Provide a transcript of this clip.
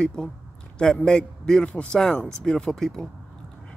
People that make beautiful sounds, beautiful people.